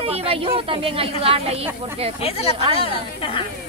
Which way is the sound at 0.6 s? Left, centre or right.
Right.